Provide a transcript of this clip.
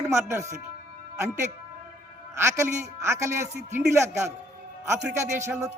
Murders ఇది. అంటే ఆకలేసి తిండి లేక కాదు. ఆఫ్రికా దేశాల్లో.